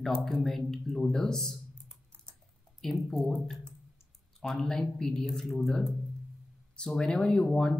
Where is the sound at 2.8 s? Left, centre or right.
Centre.